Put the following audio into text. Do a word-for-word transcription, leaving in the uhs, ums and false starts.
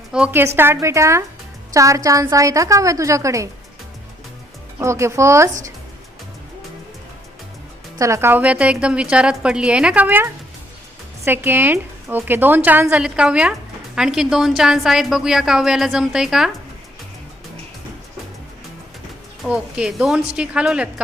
Okay, start बेटा. चार chance आहेत हा काव्या तुझ्याकडे. Okay, first. चला, काव्या तर एकदम विचारात पडली आहे ना काव्या? सेकंड. ओके, दोन चान्स झालेत काव्या. आणखी दोन चान्स आहेत. बघूया काव्याला जमतंय का. ओके, दोन स्टिक हलवल्यात.